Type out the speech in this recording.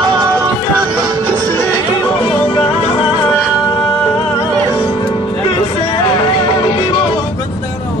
Que se equivoca, que se equivoca. ¿Cuánto te agarró?